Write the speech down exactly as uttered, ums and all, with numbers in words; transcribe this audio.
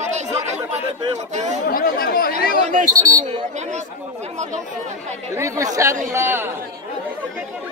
Liga o celular.